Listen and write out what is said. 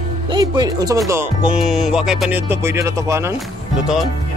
Nay, pwede, unsa man to? Kung wa kay paniud to, pwede ra to kuanan? Lutoon?